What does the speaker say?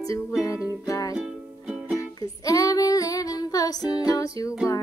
To anybody. 'Cause every living person knows you are.